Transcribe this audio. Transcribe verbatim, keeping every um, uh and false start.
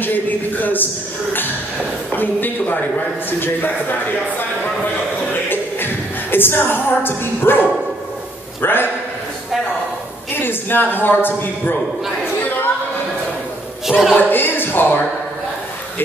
J B, because, I mean, think about it, right? Mister J, think about it. it. It's not hard to be broke, right? At all. It is not hard to be broke. But what is hard